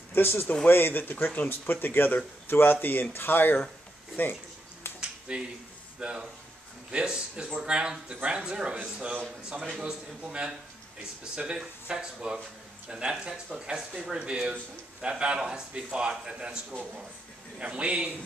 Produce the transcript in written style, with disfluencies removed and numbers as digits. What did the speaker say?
This is the way that the curriculum's put together throughout the entire thing. This is where the ground zero is. So when somebody goes to implement a specific textbook, then that textbook has to be reviewed, that battle has to be fought at that school board. And we